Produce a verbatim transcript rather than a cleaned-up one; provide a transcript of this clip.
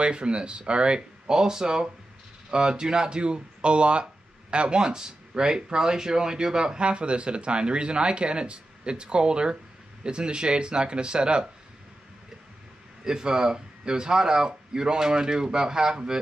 Away from this, all right? Also, uh, do not do a lot at once, right? Probably should only do about half of this at a time. The reason I can, it's, it's colder, it's in the shade, it's not gonna set up. If uh, it was hot out, you would only wanna do about half of it.